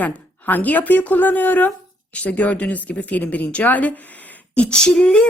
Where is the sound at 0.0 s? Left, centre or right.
Left.